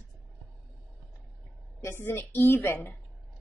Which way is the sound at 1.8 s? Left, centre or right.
Left.